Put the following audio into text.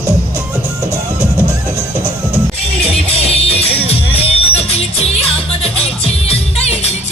ప్రేమగా పిలిచి ఆపద తీర్చి అండై.